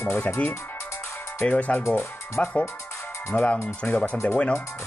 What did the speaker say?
Como veis aquí, pero es algo bajo, no da un sonido bastante bueno.